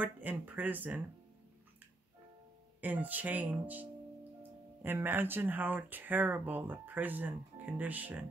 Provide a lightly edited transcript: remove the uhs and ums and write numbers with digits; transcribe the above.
Put in prison, in chains. Imagine how terrible the prison condition.